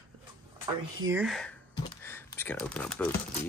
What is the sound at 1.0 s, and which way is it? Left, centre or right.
Speech, centre.